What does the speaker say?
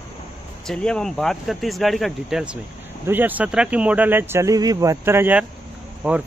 चलिए अब हम बात करते हैं इस गाड़ी का डिटेल्स में। 2017 की मॉडल है, चली हुई 72,000 और।